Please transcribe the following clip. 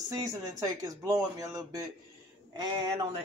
Seasoning take is blowing me a little bit. And on the